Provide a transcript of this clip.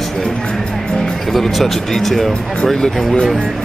A little touch of detail. Great looking wheel.